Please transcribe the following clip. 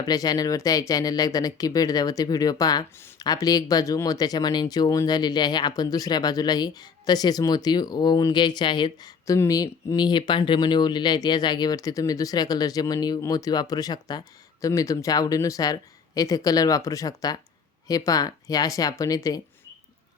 आपल्या चॅनलवरती आहे. चॅनलला एकदा नक्की भेट द्यावं, ते व्हिडिओ पहा. आपली एक बाजू मोत्याच्या मण्यांची ओवून झालेली आहे. आपण दुसऱ्या बाजूलाही तसेच मोती ओवून घ्यायचे आहेत. मी हे पांढरे मणी ओवलेले आहेत. या जागेवरती तुम्ही दुसऱ्या कलरचे मणी मोती वापरू शकता. तुम्ही तुमच्या आवडीनुसार येथे कलर वापरू शकता. हे पहा, हे असे आपण येथे.